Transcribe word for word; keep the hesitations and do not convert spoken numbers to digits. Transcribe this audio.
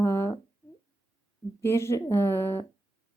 Bir.